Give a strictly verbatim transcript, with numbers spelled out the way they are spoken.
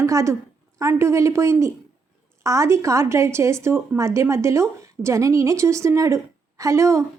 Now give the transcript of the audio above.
కాదు అంటూ వెళ్ళిపోయింది. ఆది కార్ డ్రైవ్ చేస్తూ మధ్య మధ్యలో జననీనే చూస్తున్నాడు. హలో.